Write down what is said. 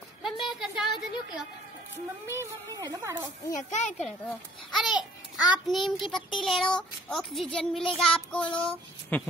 मैं कन जाओ जो न्यू कियो, mummy, mummy, hello मारो। ये क्या करे तो? अरे, आप नीम की पत्ती ले लो, ऑक्सीजन मिलेगा आपको, लो।